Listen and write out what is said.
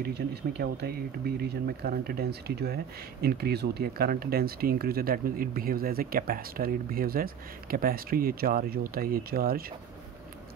Region, इसमें क्या होता है, A to be region में करंट डेंसिटी जो है इंक्रीज होती है। Current density increase है, that means it behaves as a capacitor, it behaves as capacitor। ये चार्ज होता है, ये चार्ज।